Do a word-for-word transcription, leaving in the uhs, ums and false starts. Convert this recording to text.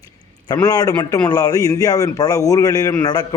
தமிழ்நாடு மட்டுமல்லாது இந்தியாவின் பல ஊர்களிலும் நடக்கும்.